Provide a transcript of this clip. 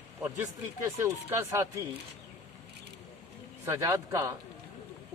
और जिस तरीके से उसका साथी सजाद का।